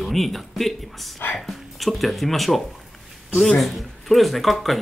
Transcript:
になっています。はい。ちょっとやってみましょう。とりあえずね、各界に。